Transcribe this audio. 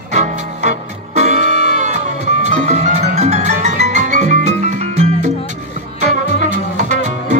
(no speech)